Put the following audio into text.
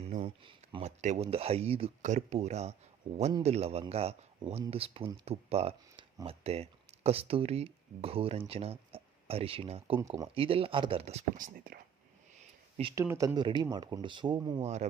ಮತ್ತು ಒಂದು 5 ಕರ್ಪೂರ, 1 ಲವಂಗ, 1 ಸ್ಪೂನ್ ತುಪ್ಪ, ಮತ್ತು ಕಸ್ತೂರಿ, ಗೋರಂಜನ, ಅರಿಶಿಣ, ಕುಂಕುಮ, ಇದೆಲ್ಲ ಅರ್ಧ ಅರ್ಧ ಸ್ಪೂನ್ ಸ್ನೇಹಿತರು. ಇಷ್ಟನ್ನು ತಂದು ರೆಡಿ ಮಾಡಿಕೊಂಡು ಸೋಮವಾರ.